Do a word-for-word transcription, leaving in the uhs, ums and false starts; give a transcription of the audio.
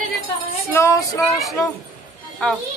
Slow, slow, slow. आओ।